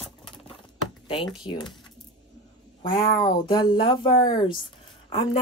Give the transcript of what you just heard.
Thank you. Wow, the Lovers. I'm not.